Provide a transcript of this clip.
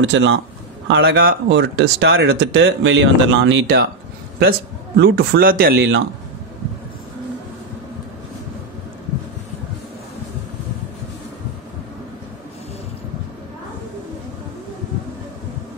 முடிச்சிடலாம். அழகாக ஒரு ஸ்டார் எடுத்துகிட்டு வெளியே வந்துடலாம் நீட்டாக. Plus loot ஃபுல்லாத்தையும் அள்ளிடலாம்.